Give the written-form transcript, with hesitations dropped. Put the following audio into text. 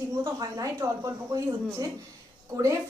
ঠিক মতো হয় না, একটু অল্প অল্প করেই হচ্ছে করে।